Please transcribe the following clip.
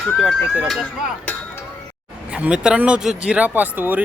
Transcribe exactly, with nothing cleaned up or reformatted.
छोटे वाटतात तर आपण. मित्रांनो, जो जिराफ असतो.